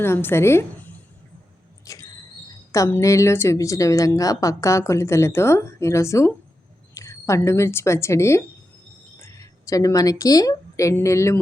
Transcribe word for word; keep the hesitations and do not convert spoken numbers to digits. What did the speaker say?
సరే, తమ్నేల్లో చూపించిన విధంగా పక్కా కొలతలతో ఈరోజు పండుమిర్చి పచ్చడి చూడండి. మనకి రెండు నెలలు.